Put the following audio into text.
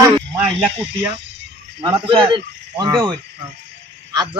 মাইলা কুটিয়া। মাফ করে দিন। অন্ধে হই। আজ।